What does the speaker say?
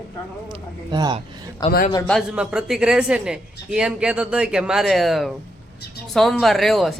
હા, અમારા બાજુમાં પ્રતિક રહેશે ને, એ એમ કહેતો હતો કે મારે સોમવાર રહેવો છે.